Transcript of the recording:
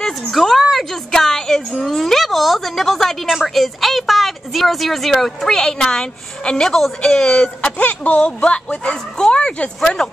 This gorgeous guy is Nibbles, and Nibbles' ID number is A5000389, and Nibbles is a pit bull, but with this gorgeous brindle.